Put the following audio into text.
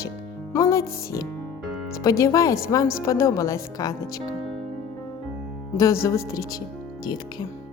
Молодці! Сподіваюсь, вам сподобалась казочка. До зустрічі, дітки!